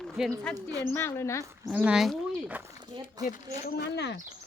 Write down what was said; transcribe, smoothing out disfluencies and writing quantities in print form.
เห็นชัดเจนมากเลยนะ อันไหน อุ้ยเห็ดตรงนั้นน่ะ